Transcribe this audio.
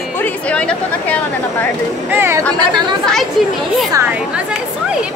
Por isso, eu ainda tô naquela, né, na Barbie. É, a Barbie não sai de mim. Não sai, mas é isso aí.